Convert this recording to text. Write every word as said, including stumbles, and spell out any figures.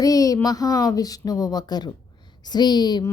శ్రీ మహావిష్ణువు ఒకరు. శ్రీ.